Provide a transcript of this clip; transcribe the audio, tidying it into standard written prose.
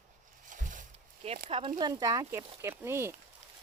เก็บค่ะเพื่อนๆจ้าเก็บเก็บนี่